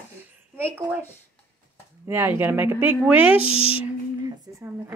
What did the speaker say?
Make a wish. Now you're going to make a big wish.